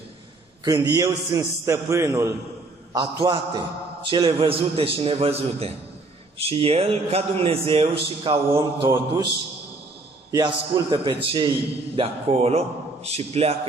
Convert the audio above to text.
Când eu sunt stăpânul a toate cele văzute și nevăzute. Și el, ca Dumnezeu și ca om, totuși, îi ascultă pe cei de acolo și pleacă.